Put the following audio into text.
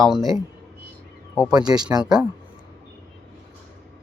ఉన్నాయి. ఓపెన్ చేసినాక.